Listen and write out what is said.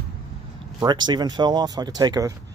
Bricks even fell off. I could take a